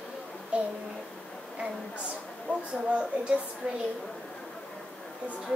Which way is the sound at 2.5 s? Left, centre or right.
Left.